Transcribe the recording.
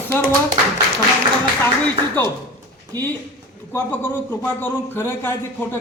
सर्व सभासदांना सांगू इच्छितो की कृपा करून खरं काय ते खोटं.